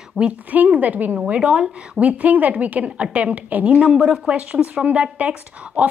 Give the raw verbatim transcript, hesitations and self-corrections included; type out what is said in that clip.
We think that we know it all. We think that we can attempt any number of questions from that text.